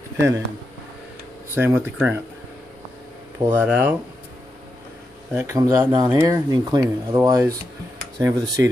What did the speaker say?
Pin in. Same with the crimp. Pull that out. That comes out down here, you can clean it. Otherwise, same for the seat.